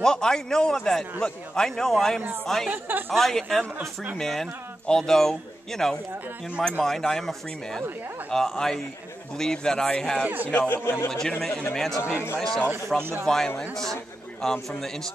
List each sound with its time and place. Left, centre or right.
0.0 s a man's voice: centre
2.7 s a woman's voice: right
3.1 s a man's voice: centre
10.2 s a man's voice: right
10.7 s speech: left
11.1 s a man's voice: centre